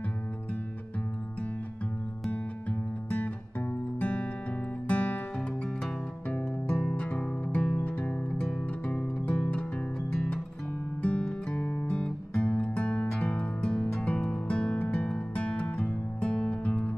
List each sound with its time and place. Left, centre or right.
4.0 s music: left
6.7 s music: centre
11.0 s music: left
11.9 s music: left